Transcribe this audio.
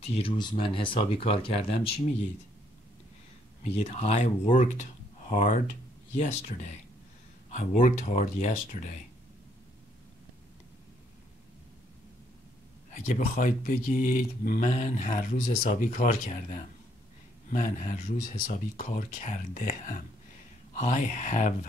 دیروز من حسابی کار کردم چی می‌گید؟ می‌گید I worked hard yesterday. I worked hard yesterday. اگه بخواید بگید من هر روز حسابی کار کردم، من هر روز حسابی کار کرده ام. I have.